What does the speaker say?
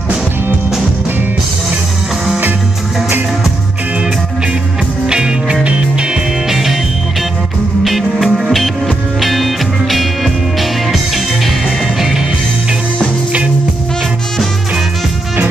(no speech)